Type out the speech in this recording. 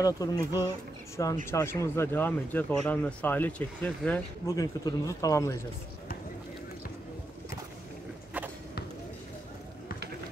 Turumuzu şu an çarşımızda devam edeceğiz. Oradan da sahile çekeceğiz ve bugünkü turumuzu tamamlayacağız.